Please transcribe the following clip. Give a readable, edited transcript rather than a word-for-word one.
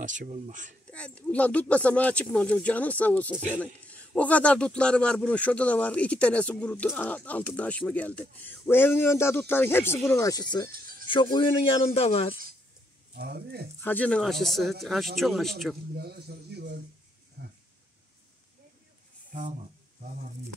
Aşı bulmak. Ulan tutmasam açık mı olacak? Canın sağ olsun senin. O kadar dutları var bunun. Şurada da var. İki tanesi kurudu. Altı taş mı geldi? O evin önünde dutların hepsi bunun aşısı. Şu kuyunun yanında var. Abi. Hacının aşısı. Aşı çok, aşı çok. Tamam. Tamam iyi.